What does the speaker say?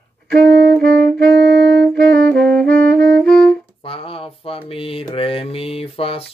Fa, fa, mi, re, mi, fa.